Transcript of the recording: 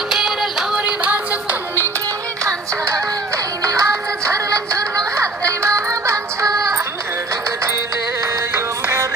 लौरी भात कुन्नी के खान्छ, आज झर्लङ झुर्लङ हातैमा बान्छ। मेरो।